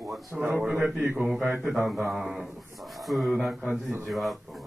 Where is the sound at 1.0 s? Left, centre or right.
Right.